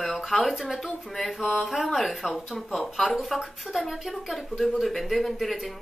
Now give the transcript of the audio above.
가을쯤에 또 구매해서 사용할 의사 5000퍼. 바르고 싹 흡수되면 피부결이 보들보들 맨들맨들해지는.